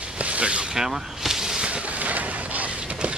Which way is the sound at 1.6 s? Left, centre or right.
Right.